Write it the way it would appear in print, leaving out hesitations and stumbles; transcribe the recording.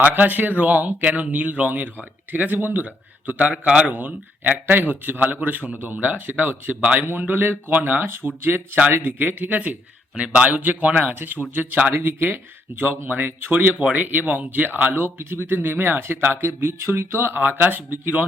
আকাশের রং কেন নীল রঙের হয়? ঠিক আছে বন্ধুরা, তো তার কারণ একটাই হচ্ছে, ভালো করে শোনো তোমরা, সেটা হচ্ছে বায়ুমণ্ডলের কণা সূর্যের চারিদিকে, ঠিক আছে, মানে বায়ুর যে কণা আছে সূর্যের চারিদিকে মানে ছড়িয়ে পড়ে এবং যে আলো পৃথিবীতে নেমে আসে তাকে বিচ্ছুরিত আকাশ বিকিরণ।